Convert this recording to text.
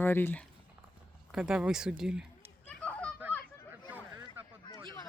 Говорили, когда вы судили.